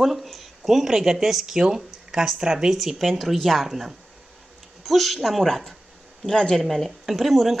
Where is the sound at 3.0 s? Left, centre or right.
Centre.